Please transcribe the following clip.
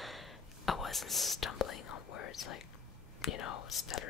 I wasn't stumbling on words like, you know, stuttering.